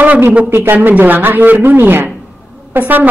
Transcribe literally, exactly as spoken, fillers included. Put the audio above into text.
Dibuktikan menjelang akhir dunia. Pesan.